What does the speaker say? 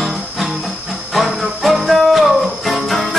Pono, pono.